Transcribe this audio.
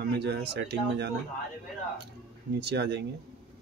हमें जो है सेटिंग में जाना है, नीचे आ जाएंगे।